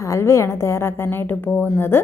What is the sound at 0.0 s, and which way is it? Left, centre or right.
A woman's voice, left.